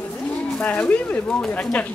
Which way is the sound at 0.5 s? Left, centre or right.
Centre.